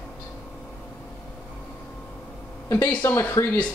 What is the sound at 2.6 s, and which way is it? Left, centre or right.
Speech, left.